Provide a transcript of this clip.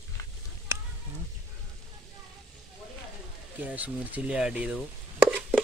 Kashmir chilli add ചെയ്തു.